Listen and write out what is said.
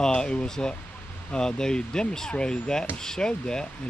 They demonstrated that and showed that.